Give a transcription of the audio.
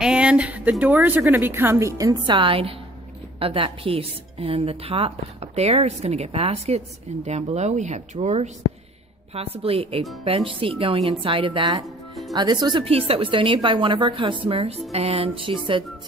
And the doors are going to become the inside of that piece. And the top up there is going to get baskets, and down below we have drawers, possibly a bench seat going inside of that. This was a piece that was donated by one of our customers, and she said